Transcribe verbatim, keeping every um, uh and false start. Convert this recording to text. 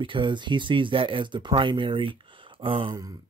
Because he sees that as the primary um,